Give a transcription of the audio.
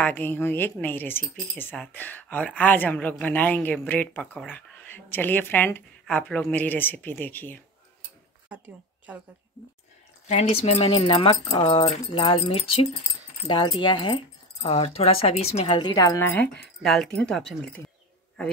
आ गई हूँ एक नई रेसिपी के साथ और आज हम लोग बनाएंगे ब्रेड पकौड़ा। चलिए फ्रेंड, आप लोग मेरी रेसिपी देखिए। आती हूँ चालू करके। फ्रेंड, इसमें मैंने नमक और लाल मिर्च डाल दिया है और थोड़ा सा भी इसमें हल्दी डालना है। डालती हूँ तो आपसे मिलती हूँ। अभी।